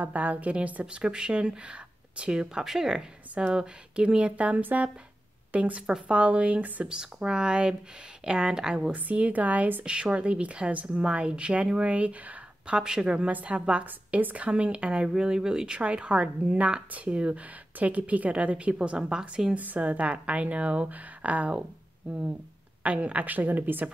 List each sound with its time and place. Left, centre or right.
0.0 s a woman's voice: right
8.9 s speech: right
9.8 s a woman's voice: centre
19.5 s speech: right
22.8 s speech: right